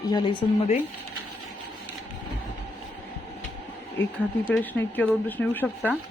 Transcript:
ह्या लेसनमध्ये एखादी प्रश्न, एक किंवा दोन प्रश्न येऊ शकता.